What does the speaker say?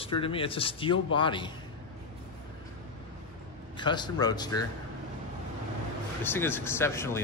To me, it's a steel body, custom roadster. This thing is exceptionally